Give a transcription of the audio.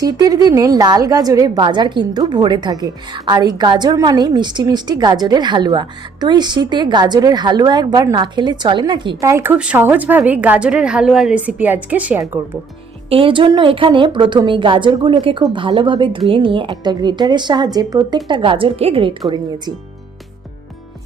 শীতের দিনে লাল গাজরে বাজার কিন্তু ভরে থাকে, আর এই গাজর মানে মিষ্টি মিষ্টি গাজরের হালুয়া। তো এই শীতে গাজরের হালুয়া একবার না খেলে চলে নাকি? তাই খুব সহজভাবে গাজরের হালুয়ার রেসিপি আজকে শেয়ার করব। এর জন্য এখানে প্রথমেই গাজরগুলোকে খুব ভালোভাবে ধুয়ে নিয়ে একটা গ্রেটারের সাহায্যে প্রত্যেকটা গাজরকে গ্রেট করে নিয়েছি।